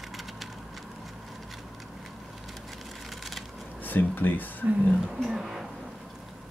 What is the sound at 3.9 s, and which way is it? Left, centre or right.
Speech, left.